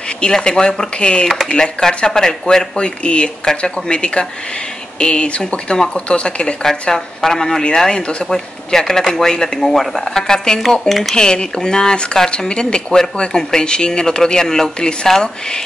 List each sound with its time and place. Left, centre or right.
0.2 s speech: centre
11.1 s speech: centre